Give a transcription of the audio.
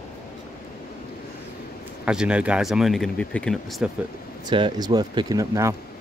As you know, guys, I'm only going to be picking up the stuff that is worth picking up now.